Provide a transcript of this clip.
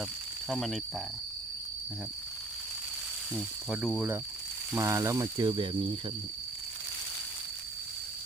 เข้ามาในป่า นะครับ นี่พอดูแล้ว มาแล้วมาเจอแบบนี้ครับ